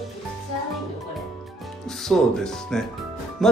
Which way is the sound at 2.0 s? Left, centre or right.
Centre.